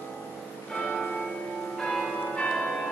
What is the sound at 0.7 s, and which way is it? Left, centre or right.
Change ringing, centre.